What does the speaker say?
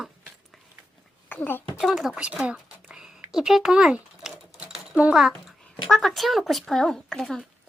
근데 조금 더 넣고 싶어요. 이 필통은 뭔가 꽉꽉 채워놓고 싶어요. 그래서.